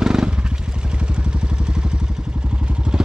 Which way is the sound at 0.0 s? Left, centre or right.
Centre.